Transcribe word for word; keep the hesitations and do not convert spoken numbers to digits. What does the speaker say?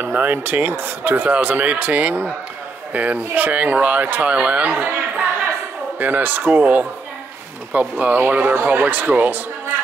nineteenth, two thousand eighteen, in Chiang Rai, Thailand, in a school, pub, uh, one of their public schools.